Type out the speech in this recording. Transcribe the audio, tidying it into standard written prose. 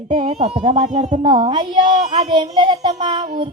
అంటే కొత్తగా మాట్లాడుతున్నావు? అయ్యో అదేమి లేదత్తమ్మా, ఊరు.